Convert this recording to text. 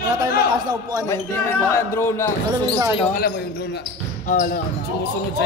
Wala tayong mataas na upuan eh. May mga drone na susunod Alam mo sa sa'yo. ano? Alam mo yung drone na Ah, wala na. sumusunod sa'yo.